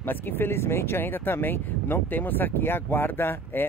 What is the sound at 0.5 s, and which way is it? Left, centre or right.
Speech, left.